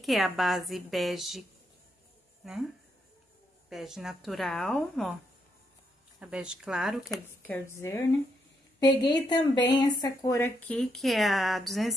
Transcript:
Que é a base bege, né? Bege natural, ó. A bege claro, quer dizer, né? Peguei também essa cor aqui, que é a